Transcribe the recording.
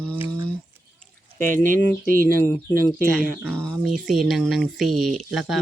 ม แต่เน้น4114 จ้ะ อะ อ๋อ มี4114แล้วก็